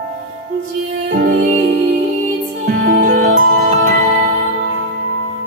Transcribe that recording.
Dziewica.